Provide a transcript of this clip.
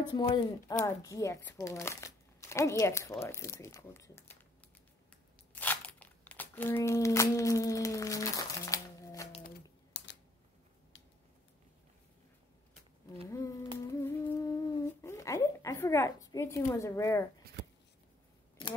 More than GX full arts. And EX full arts are pretty cool too. Green card. I forgot Spiritomb was a rare.